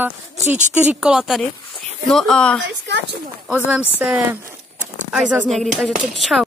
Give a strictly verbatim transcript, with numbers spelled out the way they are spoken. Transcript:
Tři, čtyři kola tady. No a ozvem se až zas někdy, takže teď čau.